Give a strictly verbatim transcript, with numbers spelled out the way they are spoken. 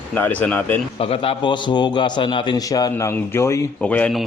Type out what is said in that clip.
Naalisan natin. Pagkatapos, huhugasan natin siya ng Joy o kaya nung